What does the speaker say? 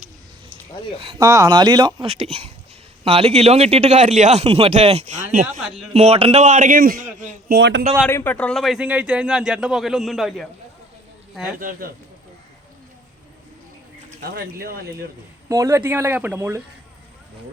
ആ 4 kilo കഷ്ടി. 4 kilo കിട്ടിയിട്ട് കാര്യമില്ല. മറ്റേ മോട്ടറിന്റെ വാടകയും പെട്രോളിന്റെ പൈസയും കഴിച്ചു കഴിഞ്ഞാൽ അഞ്ചേട്ടന്റെ പോക്കറ്റിൽ ഒന്നും ഉണ്ടാവില്ല. മുകളിൽ പറ്റിക്കാൻ വല്ല ഗ്യാപ്പുണ്ടോ മുകളിൽ?